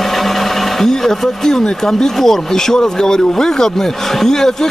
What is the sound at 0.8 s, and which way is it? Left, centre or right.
Speech, centre.